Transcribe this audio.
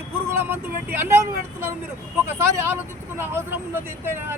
పురుగుల మందు పెట్టి అన్నం పెడుతున్నారు. మీరు ఒకసారి ఆలోచించుకున్న అవసరం ఉన్నది ఎంతైనా.